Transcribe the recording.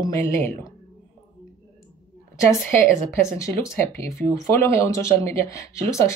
Just her as a person, she looks happy. If you follow her on social media, she looks like